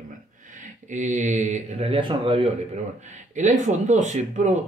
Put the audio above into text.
En realidad son ravioles, pero bueno. El iPhone 12 Pro.